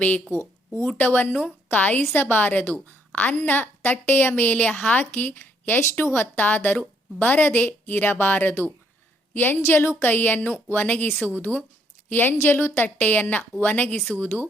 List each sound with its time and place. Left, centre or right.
0.9 s a woman's voice: left
9.6 s a woman's voice: left